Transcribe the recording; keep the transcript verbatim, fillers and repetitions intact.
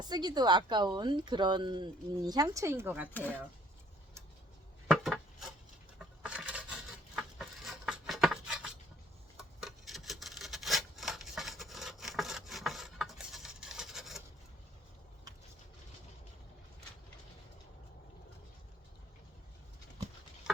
쓰기도 아까운 그런 향초인 것 같아요.